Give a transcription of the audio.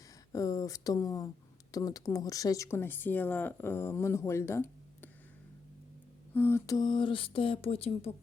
В тому такому горшечку насіяла мангольда. То росте, потім.